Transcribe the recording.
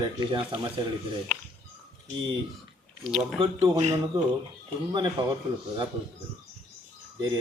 At least ಏನೋ ಸಮಸ್ಯೆಗಳಿದ್ದರೆ ಈ ಒಗ್ಗಟ್ಟು ಒಂದನ್ನೋದು ತುಂಬಾ ಪವರ್ಫುಲ್ ಪ್ರಜಾಪ್ರಭುತ್ವದಲ್ಲಿ. ಬೇರೆ.